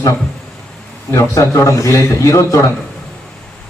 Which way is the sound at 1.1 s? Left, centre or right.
Left.